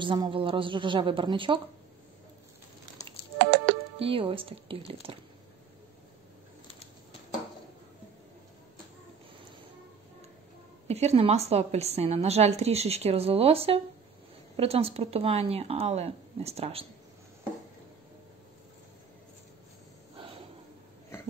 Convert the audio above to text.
Замовила рожевий барвничок. І ось такий глітер. Ефірне масло апельсина. На жаль, трішечки розлилося при транспортуванні, але не страшно.